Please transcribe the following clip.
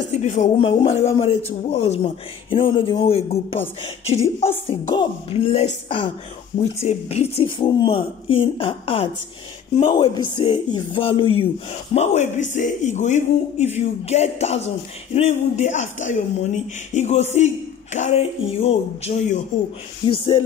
Still be for woman, woman never married to husband. You don't know the one wey go pass. Judy Austin, God bless her with a beautiful man in her heart. Man wey be say he value you. Man wey be say he go even if you get thousand, you don't even dey after your money. He go see carry him own join your own. You say.